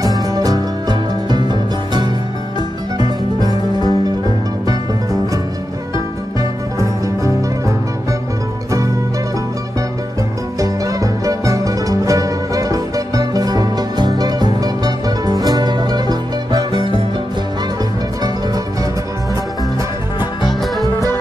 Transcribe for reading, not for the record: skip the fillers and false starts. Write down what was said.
(no speech)